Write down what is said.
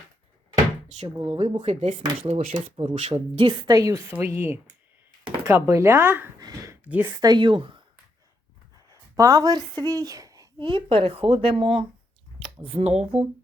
Що було вибухи, десь, можливо, щось порушило. Дістаю свої кабеля, дістаю павер свій і переходимо знову.